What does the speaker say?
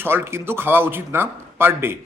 Salt কিন্তু খাওয়া উচিত না পার ডে।